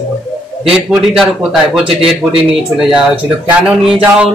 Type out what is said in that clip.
Dead বডিটার কোথায়? বলছে dead body নিয়ে চলে যাওয়া হয়েছিল। কেন নিয়ে যাওয়া হলো?